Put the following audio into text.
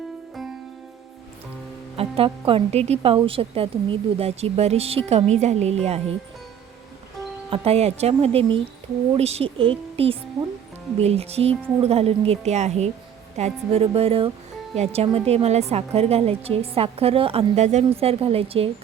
आता क्वांटिटी पाहू शकता तुम्ही, दुधाची बरीचशी कमी झालेली आहे. आता याच्यामध्ये मी थोडीशी 1 टीस्पून वेलची पूड घालून घेते आहे. त्याचबरोबर याच्यामध्ये मला साखर घालायची आहे. साखर अंदाजानुसार घालायची आहे.